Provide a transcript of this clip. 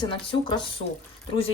На цю красу. Друзі,